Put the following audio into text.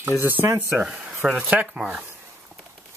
Is a sensor for the Tekmar.